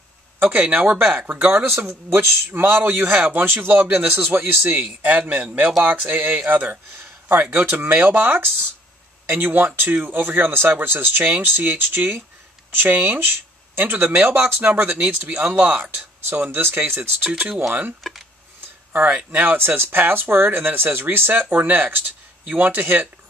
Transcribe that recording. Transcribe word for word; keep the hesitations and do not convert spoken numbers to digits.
Okay, now we're back. Regardless of which model you have, once you've logged in, this is what you see. Admin, mailbox, A A, other. All right, go to mailbox, and you want to, over here on the side where it says change, C H G, change, enter the mailbox number that needs to be unlocked. So in this case, it's two two one. All right, now it says password, and then it says reset or next. You want to hit